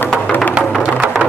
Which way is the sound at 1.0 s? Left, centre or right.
Centre.